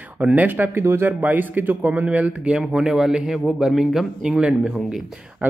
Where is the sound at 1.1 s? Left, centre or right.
Right.